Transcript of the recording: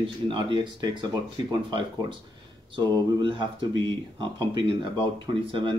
In RDX takes about 3.5 quarts. So we will have to be pumping in about 27.